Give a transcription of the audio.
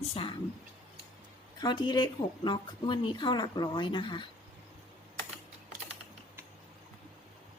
3เข้าที่เลข6เนาะงวดนี้เข้าหลักร้อยนะคะ